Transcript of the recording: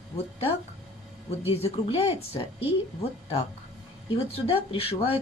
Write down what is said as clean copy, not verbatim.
Вот так, вот здесь закругляется и вот так. И вот сюда пришивают.